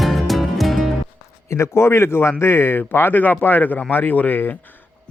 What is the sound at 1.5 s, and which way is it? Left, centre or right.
A man's voice, left.